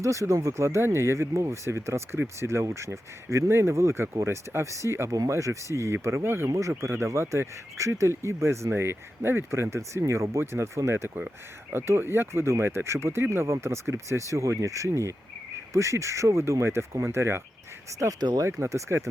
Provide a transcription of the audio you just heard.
Досвідом викладання я відмовився від транскрипції для учнів. Від неї невелика користь, а всі або майже всі її переваги може передавати вчитель і без неї, навіть при інтенсивній роботі над фонетикою. А то як ви думаєте, чи потрібна вам транскрипція сьогодні чи ні? Пишіть, що ви думаєте в коментарях. Ставте лайк, натискайте.